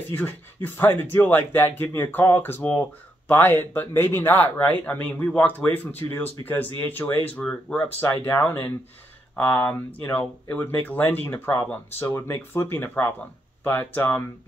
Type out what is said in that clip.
If you find a deal like that, give me a call because we'll buy it, but maybe not, right? I mean, we walked away from two deals because the HOAs were upside down and, you know, it would make lending a problem. So it would make flipping a problem. But,